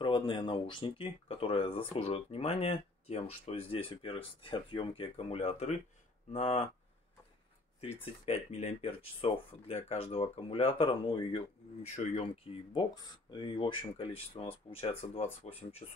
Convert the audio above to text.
Беспроводные наушники, которые заслуживают внимания тем, что здесь, во-первых, стоят емкие аккумуляторы на 35 мАч для каждого аккумулятора, ну и еще емкий бокс, и в общем количестве у нас получается 28 часов.